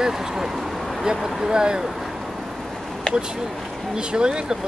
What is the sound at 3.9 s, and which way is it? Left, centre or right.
Speech, centre.